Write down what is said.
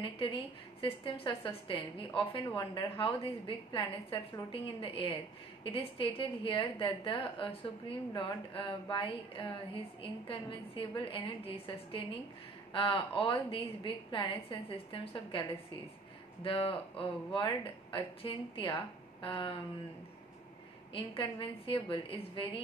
Planetary systems are sustained. We often wonder how these big planets are floating in the air. It is stated here that the Supreme Lord, by his inconceivable energy, sustaining all these big planets and systems of galaxies. The word Achintya, inconceivable, is very